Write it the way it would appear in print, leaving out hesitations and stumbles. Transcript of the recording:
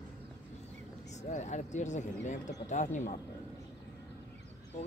Sir यार, तेरे से खेल रहे हैं, तो 50 नहीं मार पाए।